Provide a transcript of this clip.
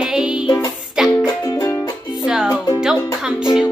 Stuck. So don't come too